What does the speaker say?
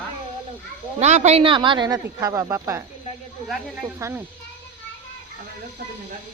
ના ભાઈ ના, મારે નથી ખાવા બાપા. તું ખાને.